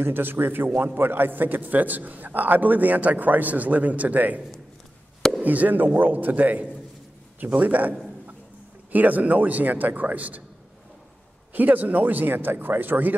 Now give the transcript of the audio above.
You can disagree if you want, but I think it fits. I believe the Antichrist is living today. He's in the world today. Do you believe that? He doesn't know he's the Antichrist. He doesn't know he's the Antichrist, or he